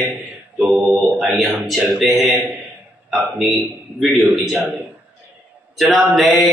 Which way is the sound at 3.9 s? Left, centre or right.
Centre.